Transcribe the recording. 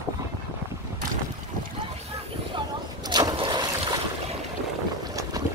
(no speech)